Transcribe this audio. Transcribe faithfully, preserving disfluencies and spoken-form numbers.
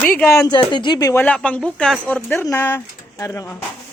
Kaibigan, si Ate G B, wala pang bukas, order na. Ano oh.